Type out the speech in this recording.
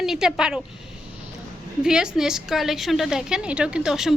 নিতে পারো। Viewers, next কালেকশনটা দেখেন, এটাও কিন্তু অসম্ভব।